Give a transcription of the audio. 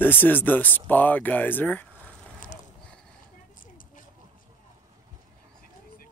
This is the Spa Geyser.